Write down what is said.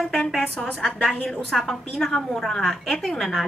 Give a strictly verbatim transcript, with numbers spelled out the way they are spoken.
ten pesos at dahil usapang pinakamura nga, eto yung nanalo.